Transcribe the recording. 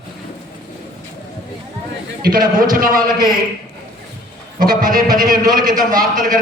ఇక్కడ కూర్చున్న వాళ్ళకి ఒక 10-15 రోజుల క్రితం వార్తలు.